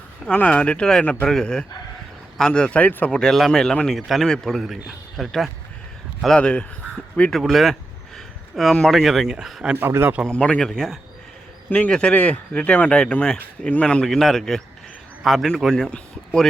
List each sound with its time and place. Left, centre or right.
0.3 s speech: centre
6.2 s speech: centre
7.3 s a sound: centre
8.9 s speech: centre
9.8 s a man's voice: right
10.2 s speech: centre
11.7 s speech: centre